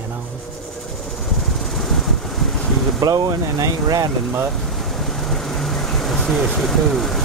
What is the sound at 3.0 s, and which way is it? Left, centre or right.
Speech, right.